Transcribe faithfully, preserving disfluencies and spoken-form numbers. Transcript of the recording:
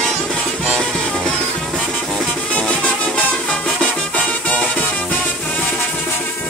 (no speech)